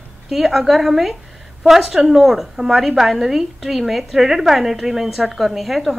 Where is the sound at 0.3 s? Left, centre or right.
Centre.